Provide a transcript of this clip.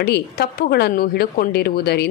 ತಪ್ಪುಗಳನ್ನು ಹಿಡುಕೊಂಡಿರುವುದರಿಂದ.